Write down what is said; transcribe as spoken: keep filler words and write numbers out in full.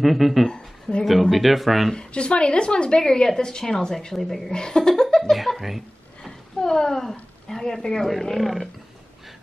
They'll be different. Just funny, this one's bigger, yet this channel's actually bigger. Yeah, right. Oh, now I gotta figure out where to hang them.